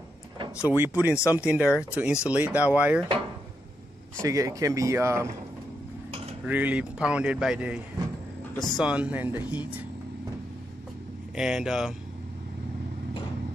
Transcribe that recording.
So we put in something there to insulate that wire so it can be really pounded by the sun and the heat. And